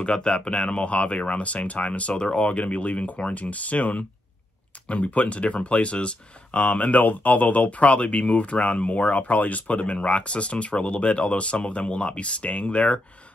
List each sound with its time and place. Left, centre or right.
0.0 s speech: left